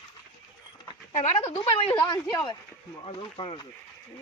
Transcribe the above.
એ મારે તો દુબઈ વયું જવાનું છે હવે. મારે જવું કારણે છે.